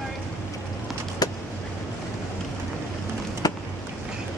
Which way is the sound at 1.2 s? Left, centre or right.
Left.